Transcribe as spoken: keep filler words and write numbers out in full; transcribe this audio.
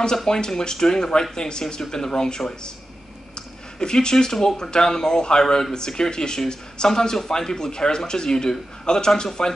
Comes a point in which doing the right thing seems to have been the wrong choice. If you choose to walk down the moral high road with security issues, sometimes you'll find people who care as much as you do. Other times you'll find